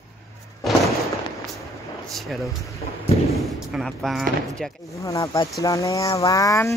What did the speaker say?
چلو، ہن آپاں چلاؤندے آ۔ 1۔